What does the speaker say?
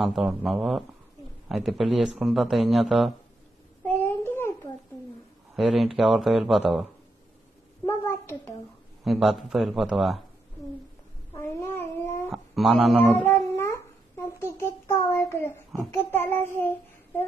వాళ్ళతో ఉంటున్నావు. అయితే పెళ్లి చేసుకున్న తర్వాత ఏం చేస్తావు? వేరే ఇంటికి వెళ్ళిపోతున్నా. వేరే ఇంటికి ఎవరితో వెళ్ళిపోతావు? మా భర్తతో. మీ భర్తతో వెళ్ళిపోతావా? అయినా మా నాన్న వెళ్ళాలన్నా నాకు టికెట్ కావాలి కదా. టికెట్ అలా.